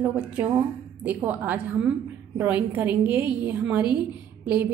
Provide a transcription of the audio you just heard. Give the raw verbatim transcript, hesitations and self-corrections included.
Hello बच्चों, देखो आज हम ड्राइंग करेंगे। ये हमारी प्ले।